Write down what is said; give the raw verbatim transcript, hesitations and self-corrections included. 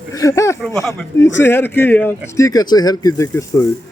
Дровами. І цигарки, а скільки цигарки такі стоять?